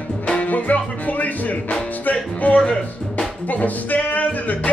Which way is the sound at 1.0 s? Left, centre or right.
Left.